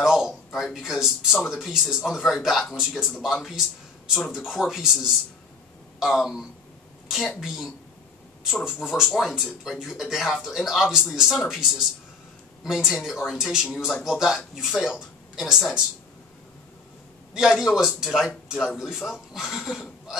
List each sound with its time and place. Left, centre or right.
0.0 s a sound: centre
0.7 s speech: centre
4.3 s speech: centre
17.3 s speech: centre